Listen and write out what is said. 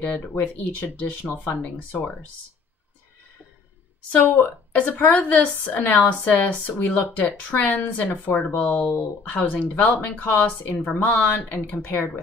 With each additional funding source. So as a part of this analysis, we looked at trends in affordable housing development costs in Vermont and compared with